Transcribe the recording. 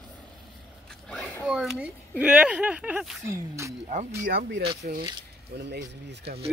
For me. Yeah. See, I'm be there soon when the Mason Bees coming.